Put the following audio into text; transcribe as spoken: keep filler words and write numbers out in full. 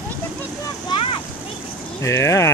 Take a picture of that. Big Stevie. Yeah.